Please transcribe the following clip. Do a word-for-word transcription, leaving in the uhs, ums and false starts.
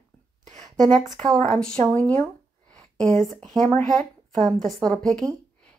The next color I'm showing you is Hammerhead from This Little Piggy.